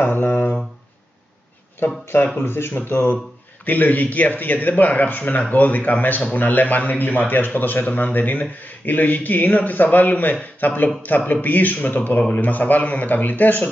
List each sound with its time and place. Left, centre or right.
0.0 s a sound: left
1.8 s speech: left
3.6 s a man's voice: left